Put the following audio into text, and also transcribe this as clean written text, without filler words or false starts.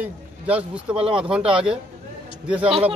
Just বুঝতে পারলাম আধ ঘন্টা আগে দিয়ে আমরা।